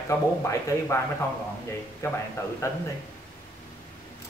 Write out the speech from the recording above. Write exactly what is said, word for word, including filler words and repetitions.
Có bốn mươi bảy ký vai mới thon gọn vậy, các bạn tự tính đi.